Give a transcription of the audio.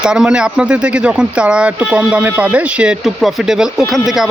তার মানে আপনাদের থেকে যখন তারা একটু কম দামে পাবে, সে একটু প্রফিটেবল ওখান থেকে।